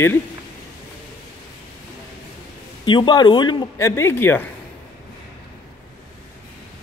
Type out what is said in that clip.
E o barulho é bem aqui, ó.